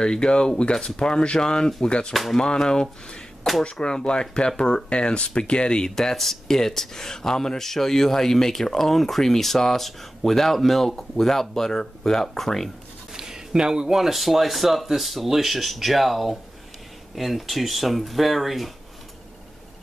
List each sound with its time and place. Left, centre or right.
0.0 s speech: left
3.4 s speech: centre
3.8 s speech: left
5.9 s speech: centre
13.1 s speech: centre